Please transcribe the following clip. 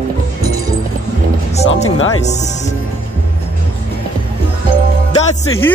Something nice. That's a huge.